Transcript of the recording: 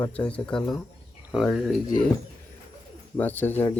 বাচ্চা হয়েছে কালো। আর এই যে বাচ্চা।